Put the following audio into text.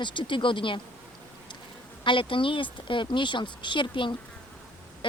Przez 3 tygodnie. Ale to nie jest miesiąc sierpień.